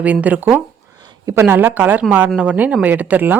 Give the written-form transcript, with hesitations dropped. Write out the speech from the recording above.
வெந்திருக்கும். இப்போ நல்லா கலர் மாறின உடனே நம்ம எடுத்துடலாம்.